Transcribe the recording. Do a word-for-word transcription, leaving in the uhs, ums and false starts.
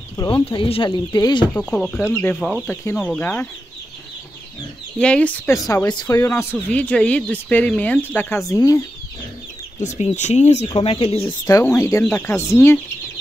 Pronto, aí já limpei, já tô colocando de volta aqui no lugar. E é isso, pessoal, esse foi o nosso vídeo aí do experimento da casinha, dos pintinhos e como é que eles estão aí dentro da casinha.